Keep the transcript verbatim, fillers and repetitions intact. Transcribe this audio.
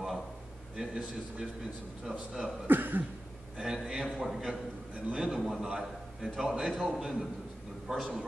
Uh, it, it's just, it's been some tough stuff, but, and, and for it to go, and Linda one night, they told, they told Linda, the, the person was